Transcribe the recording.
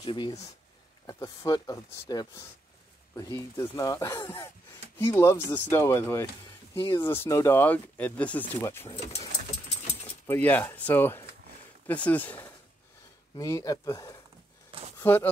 Jimmy is at the foot of the steps, but he does not. He loves the snow, by the way. He is a snow dog, and this is too much for him. But yeah, so this is me at the foot of